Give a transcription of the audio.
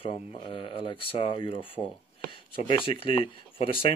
From LXR Euro 4. So basically, for the same